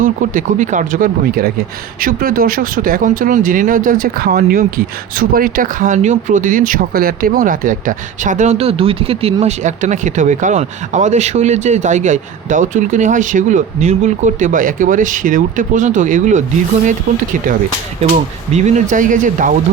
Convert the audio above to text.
দূর করতে খুবই কার্যকর ভূমিকা রাখে। সুপ্রিয় দর্শক শ্রোতা, এখন চলুন জেনে নেওয়া যাক যে খাওয়ার নিয়ম কী। সুপারিটা খাওয়ার নিয়ম প্রতিদিন সকালে একটা এবং রাতে একটা, সাধারণত 2 থেকে 3 মাস একটানা খেতে হবে। কারণ আমাদের শরীরের যে জায়গায় দাউ চুলকানি হয় সেগুলো নির্মূল করতে বা একেবারে সেরে উঠতে পর্যন্ত এগুলো দীর্ঘমেয়াদী পর্যন্ত খেতে হবে এবং বিভিন্ন জায়গায় যে দাউ।